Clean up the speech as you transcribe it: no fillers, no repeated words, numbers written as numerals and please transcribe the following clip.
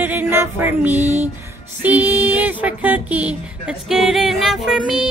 Enough for me. C is for cookie, that's good enough for me.